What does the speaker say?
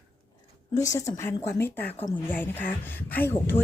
ด้วยสัมพันธ์ความเมตตาความห่วงใยนะคะไพ่หกถ้วย